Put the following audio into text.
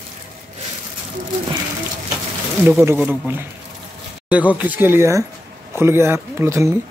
रुको रुको रुको, पहले देखो किसके लिए है। खुल गया है पॉलीथीन भी।